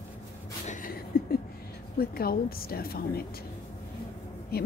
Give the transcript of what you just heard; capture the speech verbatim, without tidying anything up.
With gold stuff on it. It